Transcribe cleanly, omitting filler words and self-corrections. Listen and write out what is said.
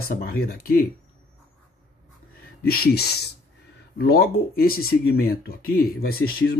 Essa barreira aqui de x. Logo, esse segmento aqui vai ser x.